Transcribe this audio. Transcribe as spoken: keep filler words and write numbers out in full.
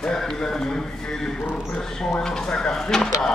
É filé mignon e picanha de porco, preço bom é no Saca Fita.